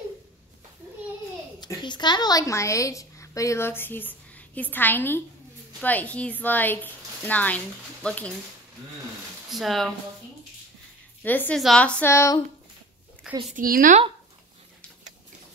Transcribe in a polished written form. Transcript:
He's kind of like my age, but he looks, he's tiny, but he's like 9 looking. So this is also Christina.